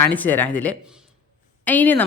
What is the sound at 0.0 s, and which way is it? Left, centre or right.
A woman's voice, centre.